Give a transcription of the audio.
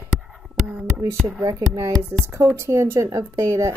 We should recognize as cotangent of theta.